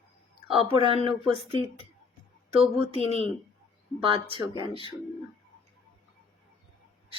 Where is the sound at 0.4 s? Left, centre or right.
Centre.